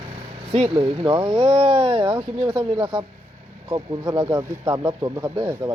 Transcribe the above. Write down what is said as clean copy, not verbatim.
ซีดเลยพี่น้องเอ้ยเอาคลิปนี้มาซ้ำนี้แล้วครับ ขอบคุณสำหรับการติดตามรับชมนะครับเด้อสวัสดี